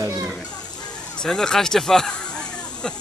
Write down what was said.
Sen de kaç defa?